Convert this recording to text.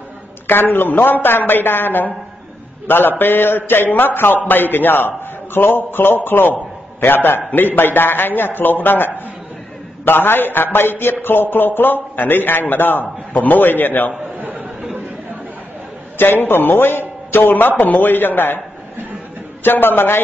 កាន់លំនាំតាមបិតាហ្នឹង ដល់ពេលចេញមកខោក3កញ្ញ ក្លោក្លោក្លោ ប្រាប់ថានេះបិតាអញណា ក្លោហ្នឹង ដល់ហើយអា3ទៀតក្លោក្លោក្លោ អានេះអញម្ដង6 ញាតិញោម ចេញ6 ចូលមក6អញ្ចឹងដែរ។ អញ្ចឹងបើមួយថ្ងៃ